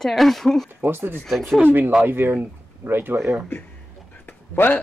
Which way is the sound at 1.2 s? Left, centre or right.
Centre.